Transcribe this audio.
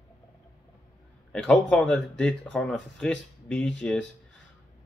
Ik hoop gewoon dat dit gewoon een verfrist biertje is.